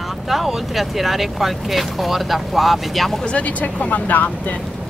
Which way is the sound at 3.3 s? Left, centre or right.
Left.